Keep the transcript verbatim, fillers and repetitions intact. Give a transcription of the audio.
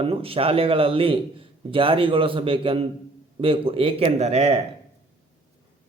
ಶಾಲೆಗಳಲ್ಲಿ ಜಾರಿಗೊಳಿಸಬೇಕೆನ್ ಬೇಕು ಏಕೆಂದರೆ.